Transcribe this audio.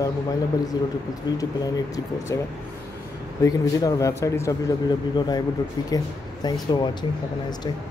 Our mobile number is 0333 9998347. Or you can visit our website is www.iwood.pk. Thanks for watching. Have a nice day.